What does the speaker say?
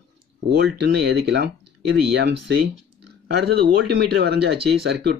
வோல்ட்டுன்னு எழுதிக்கலாம். இது MC. அடுத்தது வோல்ட் மீட்டர் வரைஞ்சாச்சு சர்க்கியூட்.